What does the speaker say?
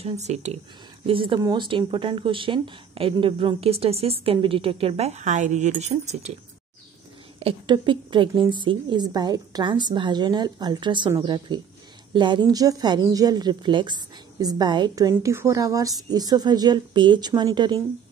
CT. This is the most important question, and bronchiectasis can be detected by high resolution CT. Ectopic pregnancy is by transvaginal ultrasonography. Laryngopharyngeal reflex is by 24 hours esophageal pH monitoring.